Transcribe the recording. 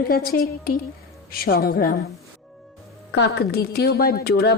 কাছে একটি সংগ্রাম। কাক দ্বিতীয়বার জোড়া।